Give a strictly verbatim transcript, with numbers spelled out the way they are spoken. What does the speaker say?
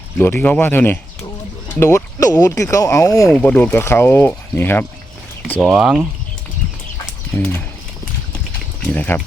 โดดที่เขาว่าเท่านี้ โดดโดดคือเขาเอาบ่โดดกับเขานี่ครับ สอง อืม นี่นะครับ